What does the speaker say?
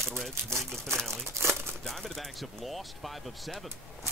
The Reds winning the finale. Diamondbacks have lost 5 of 7.